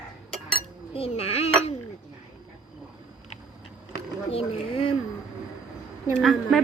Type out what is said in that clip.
นี่น้ำ นี่น้ำ อ่ะบ๊าย